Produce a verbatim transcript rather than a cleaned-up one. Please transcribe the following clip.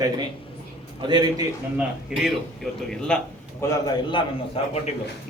ಇದ್ದೀನಿ. ಅದೇ ರೀತಿ ನನ್ನ ಹಿರಿಯರು, ಇವತ್ತು ಎಲ್ಲ ಕೋಲಾರದ ಎಲ್ಲ ನನ್ನ ಸಹಪಾಠಿಗಳು.